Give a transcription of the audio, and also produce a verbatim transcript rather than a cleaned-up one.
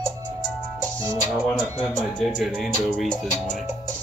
I want to put my Desert Angel Reese's my.